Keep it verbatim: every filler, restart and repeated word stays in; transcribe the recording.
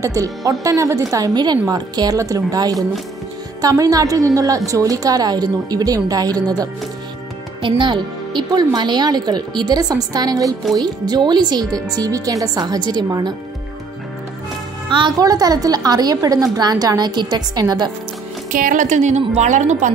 ഘട്ടത്തിൽ ഒട്ടനവധി തമിഴന്മാർ കേരളത്തിലുണ്ടായിരുന്നു. തമിഴ്നാട്ടിൽ നിന്നുള്ള ജോലിക്കാരായിരുന്നു ഇവിടെ ഉണ്ടായിരുന്നത്. എന്നാൽ ഇപ്പോൾ മലയാളികൾ ഇതര സംസ്ഥാനങ്ങളിൽ പോയി ജോലി ചെയ്ത് ജീവിക്കേണ്ട സാഹചര്യമാണ്. ആഗോളതലത്തിൽ അറിയപ്പെടുന്ന ബ്രാൻഡാണ് കിറ്റക്സ് എന്നത്. കേരളത്തിൽ നിന്നും വളർന്നു.